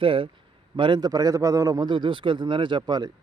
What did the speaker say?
మరింత ప్రగతి పదంలో ముందుకు దూసుకెళ్తుందనే చెప్పాలి.